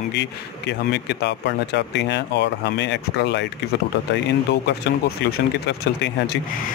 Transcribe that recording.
होंगी कि हम एक किताब पढ़ना चाहते हैं और हमें एक्स्ट्रा लाइट की ज़रूरत है। इन दो क्वेश्चन को सोल्यूशन की तरफ चलते हैं जी।